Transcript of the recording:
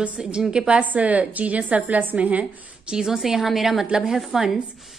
जिनके पास चीजें सरप्लस में हैं, चीजों से यहाँ मेरा मतलब है फंड्स।